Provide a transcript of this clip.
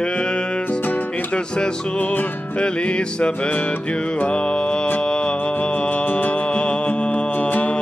Intercessor Elizabeth you are.